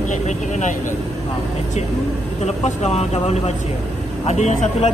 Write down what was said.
Paket ni naik dah. Ha, pecek tu kita lepas dah boleh baca. Ada yang satu lagi.